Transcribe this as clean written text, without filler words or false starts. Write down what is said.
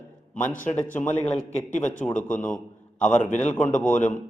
മനുഷ്യരുടെ ചുമലുകളിൽ കെട്ടിവച്ചു കൊടുക്കുന്നു. അവർ വിരൽ കൊണ്ടുപോലും.